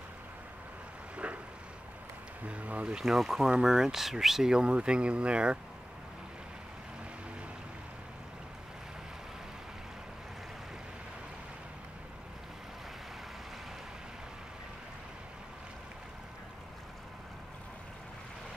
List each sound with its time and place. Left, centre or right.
1.1 s a sound: right
2.4 s speech: right
3.0 s speech: centre; by 5.6 s right